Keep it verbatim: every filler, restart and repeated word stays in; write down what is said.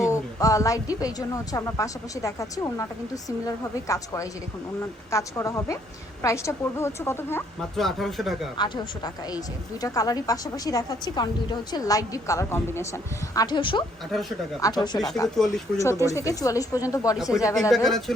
Light deep, এই জন্য হচ্ছে আমরা পাশাপাশি দেখাচ্ছি। ওড়নাটা কিন্তু সিমিলার ভাবে কাজ করা, এই যে দেখুন ওড়না কাজ করা হবে। প্রাইসটা পড়বে হচ্ছে কত ভাইয়া? মাত্র আঠারোশো টাকা। আঠেরোশো টাকা। এই যে দুইটা কালারই পাশাপাশি দেখাচ্ছি, কারণ দুইটা হচ্ছে light deep colour combination. আঠেরোশো আঠারোশো টাকা। আঠারোশো টাকা। থেকে চুয়াল্লিশ পর্যন্ত। ছত্রিশ থেকে চুয়াল্লিশ পর্যন্ত body size available.